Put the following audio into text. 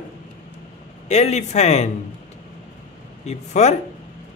Elephant. E for.